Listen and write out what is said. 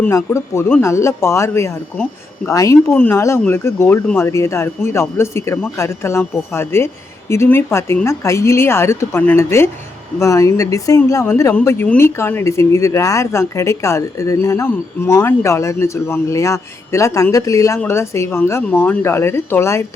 கூட போதும், நல்ல பார்வையாக இருக்கும். உங்கள் ஐம்பொன்னால உங்களுக்கு கோல்டு மாதிரியே தான் இருக்கும். இது அவ்வளோ சீக்கிரமாக கருத்தெல்லாம் போகாது. இதுவுமே பார்த்திங்கன்னா கையிலேயே அறுத்து பண்ணினது. இந்த டிசைன்லாம் வந்து ரொம்ப யூனிக்கான டிசைன். இது ரேர் தான், கிடைக்காது. இது என்னென்னா மான் டாலர்னு சொல்லுவாங்க இல்லையா, இதெல்லாம் தங்கத்துலலாம் கூட தான் செய்வாங்க. மான் டாலரு 900.